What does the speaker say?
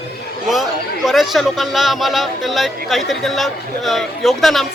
व बऱ्याचशा लोकांना आम्हाला त्यांना एक काहीतरी त्यांना योगदान आमचं.